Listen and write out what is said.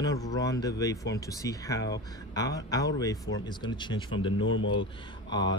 Gonna run the waveform to see how our waveform is going to change from the normal.